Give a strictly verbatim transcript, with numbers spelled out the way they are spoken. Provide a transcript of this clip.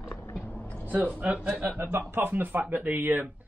So, uh, uh, uh, apart from the fact that the um,